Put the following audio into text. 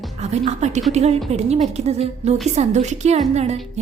അവൻ ആ പട്ടിക്കുട്ടികൾ പെടഞ്ഞു മരിക്കുന്നത് നോക്കി സന്തോഷിക്കുകയാണെന്നാണ് ഞാൻ.